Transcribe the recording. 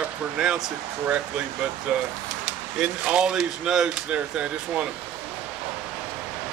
I pronounce it correctly, but in all these notes and everything, I just want to.